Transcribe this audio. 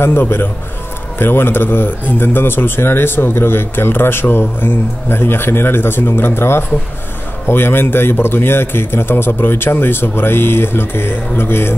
Pero bueno, intentando solucionar eso, creo que el Rayo en las líneas generales está haciendo un gran trabajo. Obviamente hay oportunidades que no estamos aprovechando y eso por ahí es lo que